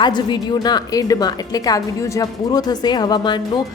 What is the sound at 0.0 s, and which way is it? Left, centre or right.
A woman's voice, centre.